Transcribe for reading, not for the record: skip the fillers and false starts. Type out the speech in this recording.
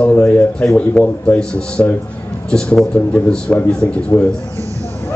On a pay what you want basis, so just come up and give us whatever you think it's worth.